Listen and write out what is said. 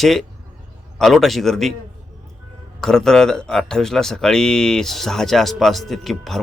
अलोट अशी गर्दी. खरं तर 28ला सकाळी 6च्या आसपास तितकी फार.